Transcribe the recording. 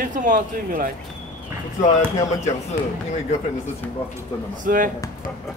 这么最没有来？不知道啊，听他们讲是因为 girlfriend 的事情，不知道是真的吗？是咩？